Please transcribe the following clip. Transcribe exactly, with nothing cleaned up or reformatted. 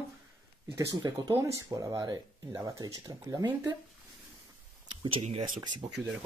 Il tessuto è cotone, si può lavare in lavatrice tranquillamente. Qui c'è l'ingresso che si può chiudere.